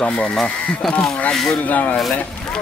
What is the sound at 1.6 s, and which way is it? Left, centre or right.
Speech, left.